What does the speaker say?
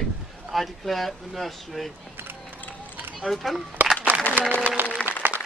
I declare the nursery open.